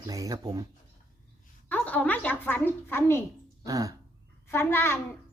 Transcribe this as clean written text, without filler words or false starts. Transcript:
ไหนครับผม เอาออกมาจากฝันฝันนี่ อ่า ฝันว่าอัน